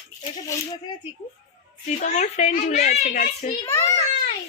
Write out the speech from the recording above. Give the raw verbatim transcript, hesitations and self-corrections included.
একটা বন্ধু আছে না চিকু? শ্রীতমার ফ্রেন্ড ঝুলে আছে গাছে।